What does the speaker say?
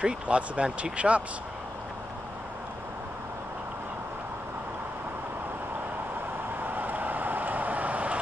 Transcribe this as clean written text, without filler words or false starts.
Street, lots of antique shops.